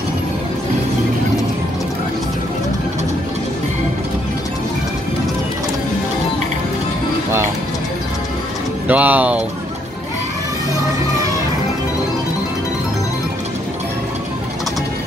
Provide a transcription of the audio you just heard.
Wow. Wow.